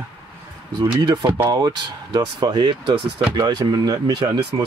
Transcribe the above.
Solide verbaut, das verhebt, das ist der gleiche Mechanismus.